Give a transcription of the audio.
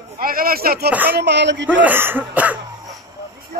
Arkadaşlar toplanın bakalım, gidiyoruz.